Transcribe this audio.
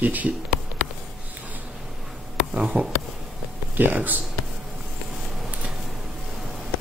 Dt，然后 dx。